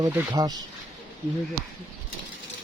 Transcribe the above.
মধ্যে ঘাস হয়ে যাচ্ছে।